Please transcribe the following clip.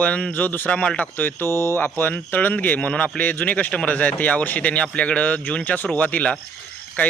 पण जो दुसरा माल टाकतोय तो आपण तळंदगे म्हणून आपले जुने कस्टमरच आहेत. यावर्षी त्यांनी आपल्याकडं जूनच्या सुरुवातीला काही.